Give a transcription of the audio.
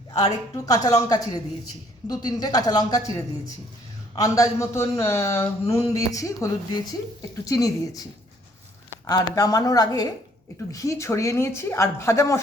আর একটু কাঁচা লঙ্কা চিড়ে দিয়েছি, 2-3টে কাঁচা লঙ্কা চিড়ে দিয়েছি। আন্দাজ মতন নুন দিয়েছি, হলুদ দিয়েছি, একটু চিনি দিয়েছি। আর নামানোর আগে একটু ঘি ছড়িয়ে নিয়েছি। আর ভাজা মশলা।